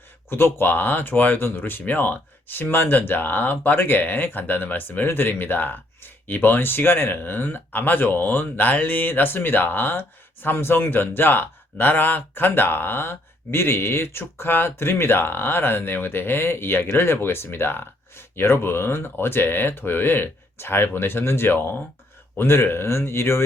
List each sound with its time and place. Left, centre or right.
0.3 s speech: left